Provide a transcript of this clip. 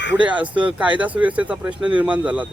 पुढे असं कायदा सुव्यवस्थेचा प्रश्न निर्माण झाला.